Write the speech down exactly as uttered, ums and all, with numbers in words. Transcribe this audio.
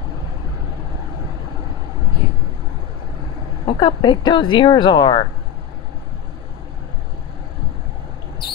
Look how big those ears are.